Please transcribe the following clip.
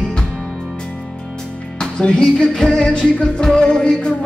So he could catch, he could throw, he could.